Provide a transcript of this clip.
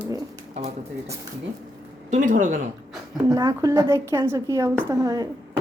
আপাতত এটা খুলি। তুমি ধরো কেন? না খুললে দেখে আনছো কি অবস্থা হয়।